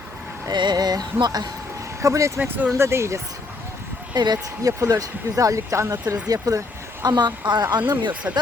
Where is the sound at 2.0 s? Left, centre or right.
Right.